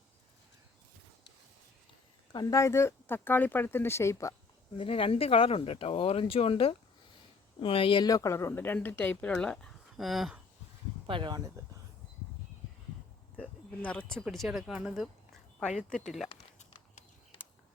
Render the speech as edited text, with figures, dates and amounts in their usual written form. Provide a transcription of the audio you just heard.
കണ്ടാൽ ഇത് തക്കാളിപ്പഴത്തിന്റെ ഷേപ്പാണ്. ഇതിന് രണ്ട് കളറുണ്ട് കേട്ടോ, ഓറഞ്ചും ഉണ്ട് യെല്ലോ കളറും ഉണ്ട്. രണ്ട് ടൈപ്പിലുള്ള പഴമാണിത്. ഇത് നിറച്ച് പിടിച്ചെടുക്കുകയാണിത്, പഴുത്തിട്ടില്ല.